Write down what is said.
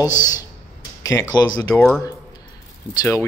Can't close the door until we